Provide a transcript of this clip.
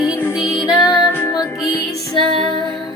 Hindi na mag-iisa.